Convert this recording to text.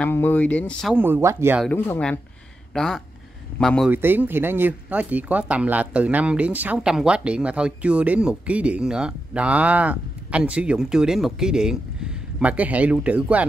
50 đến 60 Wh đúng không anh? Đó, mà 10 tiếng thì nó nhiêu? Nó chỉ có tầm là từ 5 đến 600 W điện mà thôi, chưa đến 1 ký điện nữa. Đó, anh sử dụng chưa đến 1 ký điện mà cái hệ lưu trữ của anh.